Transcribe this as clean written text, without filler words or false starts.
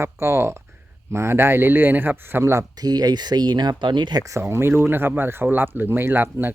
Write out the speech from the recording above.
ครับก็ มาได้เรื่อยๆนะครับสำหรับ TIC นะครับ ตอนนี้แท็ก2ไม่รู้นะครับว่าเขารับหรือไม่รับนะ